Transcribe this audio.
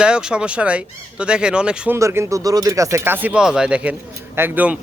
যাই হোক, সমস্যা নাই। তো দেখেন অনেক সুন্দর কিন্তু দরদির কাছে কাশি পাওয়া যায়, দেখেন একদম।